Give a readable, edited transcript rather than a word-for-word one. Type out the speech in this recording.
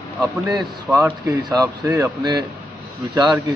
अपने स्वार्थ के हिसाब से, अपने विचार के।